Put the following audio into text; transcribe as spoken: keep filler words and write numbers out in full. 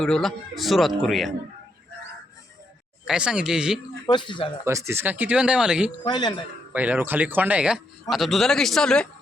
व्हिडिओला सुरुवात करूया. काय सांगितली याची? पस्तीस हजार. पस्तीस का? किती वेळ आहे मला की? पहिल्यांदा. पहिला रो खाली खोंड आहे का? आता दुधाला कशी चालू आहे?